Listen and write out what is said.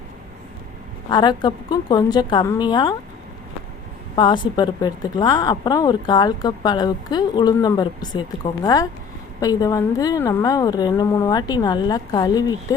அரை கப்புக்கும் கொஞ்சம் கம்மியாக பாசிப்பருப்பு எடுத்துக்கலாம். அப்புறம் ஒரு 1/4 கப் அளவுக்கு உளுந்தம்பருப்பு சேர்த்துக்கோங்க. இப்போ இதை வந்து நம்ம ஒரு 2-3 வாட்டி நல்லா கழுவிட்டு.